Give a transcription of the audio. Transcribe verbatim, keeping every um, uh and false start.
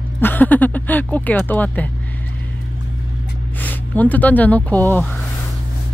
꽃게가 또 왔대. 원투 던져놓고.